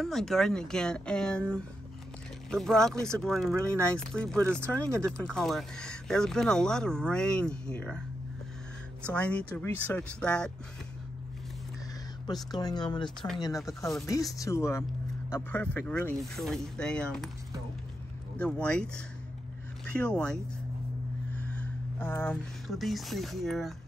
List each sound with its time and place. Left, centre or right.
0.0 s speech: centre
3.5 s speech: centre
3.9 s speech: centre
4.5 s speech: centre
5.1 s speech: centre
9.0 s speech: centre
12.4 s speech: centre
18.4 s speech: centre
21.4 s speech: centre